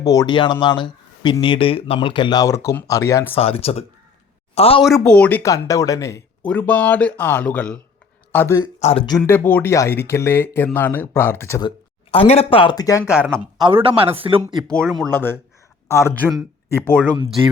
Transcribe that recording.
ബോഡിയാണെന്നാണ് പിന്നീട് നമ്മൾക്കെല്ലാവർക്കും അറിയാൻ സാധിച്ചത്. ആ ഒരു ബോഡി കണ്ട ഉടനെ ഒരുപാട് ആളുകൾ അത് അർജുന്റെ ബോഡി ആയിരിക്കല്ലേ എന്നാണ് പ്രാർത്ഥിച്ചത്. അങ്ങനെ പ്രാർത്ഥിക്കാൻ കാരണം അവരുടെ മനസ്സിലും ഇപ്പോഴുമുള്ളത് അർജുൻ ഇപ്പോഴും.